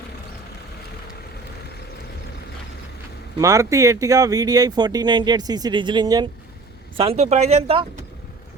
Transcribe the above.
Maruti Ertiga VDI 1498 cc diesel engine. Santhu, price ఎంత?